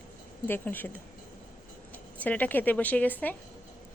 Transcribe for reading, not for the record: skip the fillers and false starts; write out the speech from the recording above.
দেখুন শুধু, ছেলেটা খেতে বসে গেছে।